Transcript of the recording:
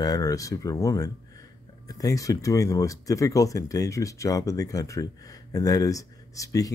or a superwoman. Thanks for doing the most difficult and dangerous job in the country, and that is speaking.